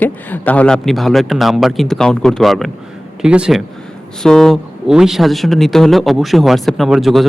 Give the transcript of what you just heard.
তাহলে আপনি ভালো একটা নাম্বার কিন্তু কাউন্ট করতে পারবেন, ঠিক আছে? সো ওই সাজেশনটা নিতে হলে অবশ্যই হোয়াটসঅ্যাপ নাম্বার যোগাযোগ।